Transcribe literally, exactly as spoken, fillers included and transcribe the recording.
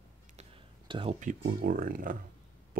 to help people who were in uh,